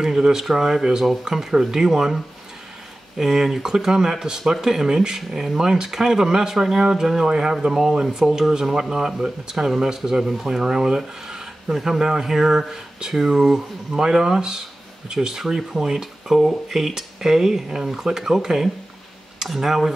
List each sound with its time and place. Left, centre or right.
0.0 s speech: centre